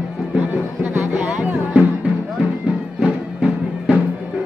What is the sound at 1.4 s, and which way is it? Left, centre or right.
Music, centre.